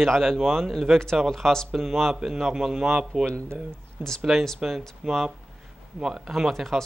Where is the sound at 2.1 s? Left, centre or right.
Centre.